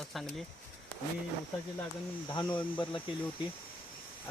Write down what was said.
सांगली. मी ऊसाची लागण 10 नोव्हेंबरला केली होती.